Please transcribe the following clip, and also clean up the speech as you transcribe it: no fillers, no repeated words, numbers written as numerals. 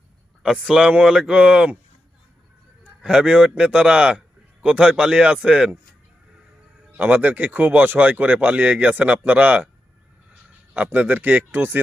আসসালামু আলাইকুম। হেভিওয়েট নেতারা কোথায় পালিয়ে আছেন? আমাদেরকে খুব অসহায় করে পালিয়ে গেছেন আপনারা। আপনাদেরকে একটু।